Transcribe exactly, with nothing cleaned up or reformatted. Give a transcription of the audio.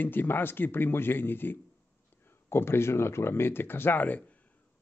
Maschi primogeniti, compreso naturalmente Casale.